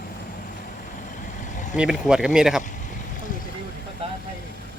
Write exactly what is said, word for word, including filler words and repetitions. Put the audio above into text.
มีเป็นขวดก็มีนะครับ ภาษาไทย